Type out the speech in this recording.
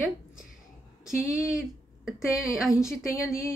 Que a gente tem ali.